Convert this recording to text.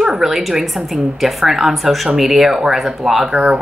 You are really doing something different on social media or as a blogger.